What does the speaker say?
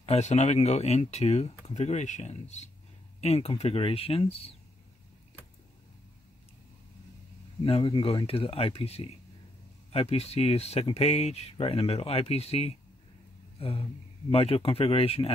Alright, so now we can go into configurations. In configurations, now we can go into the IPC. IPC is second page, right in the middle. IPC, module configuration.